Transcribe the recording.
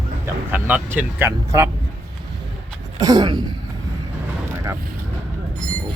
จับขันน็อตเช่นกันครับ นะครับ โอ